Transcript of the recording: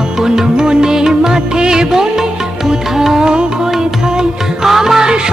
আপন মনে মাঠে বনে উধাও হয়ে ধাই আমার।